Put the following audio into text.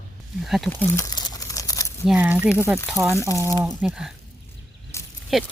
นะคะทุกคน หญ้าสิเพิ่นก็ถอนออกนี่ค่ะ เห็ด